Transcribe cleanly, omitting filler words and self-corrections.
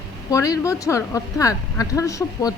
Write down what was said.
পরের বছর অর্থাৎ 1800।